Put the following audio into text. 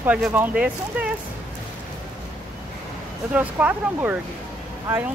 Pode levar um desse e um desse. Eu trouxe 4 hambúrguer. Aí um